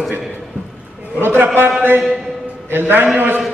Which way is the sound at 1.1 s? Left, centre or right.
Right.